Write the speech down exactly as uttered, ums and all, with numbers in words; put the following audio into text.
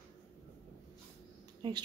Thanks.